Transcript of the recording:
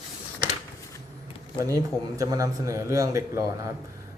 วันนี้ผมจะมานำเสนอเรื่องเหล็กหล่อนะครับ